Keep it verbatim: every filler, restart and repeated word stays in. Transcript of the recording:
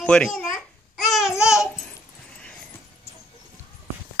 పోరి.